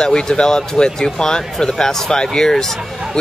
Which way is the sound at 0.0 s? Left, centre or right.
Left.